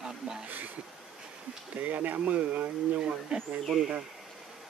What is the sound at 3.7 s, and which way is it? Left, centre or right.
Speech, centre.